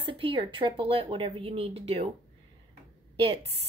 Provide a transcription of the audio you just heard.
Recipe or triple it, whatever you need to do. It's